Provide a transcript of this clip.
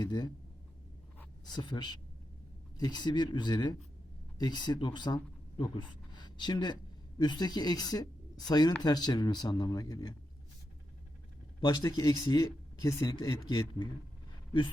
7 0 eksi 1 üzeri eksi 99. Şimdi üstteki eksi sayının ters çevrilmesi anlamına geliyor. Baştaki eksiyi kesinlikle etki etmiyor.